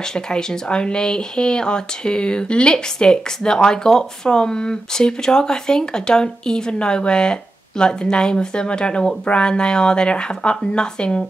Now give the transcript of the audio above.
Special occasions only. Here are two lipsticks that I got from Superdrug, I think. I don't even know where, like, the name of them. I don't know what brand they are. They don't have nothing.